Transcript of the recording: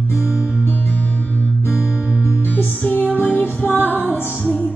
You see him when you fall asleep.